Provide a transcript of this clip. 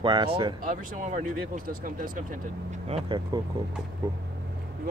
Why I said. Every single one of our new vehicles does come tinted. Okay, cool.